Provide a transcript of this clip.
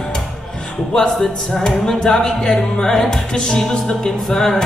What's the time? And I'll be dead in mind, 'cause she was looking fine.